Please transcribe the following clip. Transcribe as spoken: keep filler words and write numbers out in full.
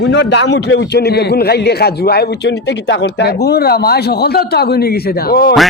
বেগুনের দাম উঠলে বুঝছো নি, বেগুন খাইলে খাজুয়াই বুঝছো নি, তে কিতা করতে? বেগুন রামাই সকল তো আগুন গেছে দা। ও।